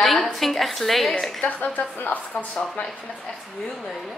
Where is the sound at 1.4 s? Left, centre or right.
Left.